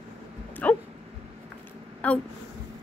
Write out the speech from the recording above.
Oh. Oh.